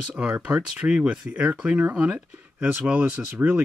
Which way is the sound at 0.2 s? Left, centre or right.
Centre.